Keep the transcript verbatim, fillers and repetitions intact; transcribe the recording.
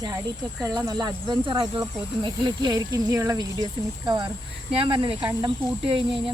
ചാടിയിട്ടൊക്കെ ഉള്ള നല്ല അഡ്വഞ്ചർ ആയിട്ടുള്ള പോത്തുമേക്കലൊക്കെ ആയിരിക്കും ഇനിയുള്ള വീഡിയോസ് മിക്കവാറും. ഞാൻ പറഞ്ഞില്ലേ, കണ്ടം പൂട്ടി കഴിഞ്ഞ് കഴിഞ്ഞാൽ.